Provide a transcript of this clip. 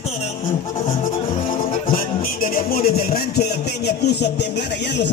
Bandido de amores del rancho La Peña puso a temblar allá los